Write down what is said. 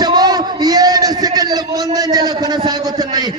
7 సెకండ్లు ముందంజలో కొనసాగుతున్నాయి.